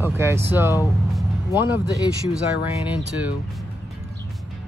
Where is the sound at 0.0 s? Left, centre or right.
Centre.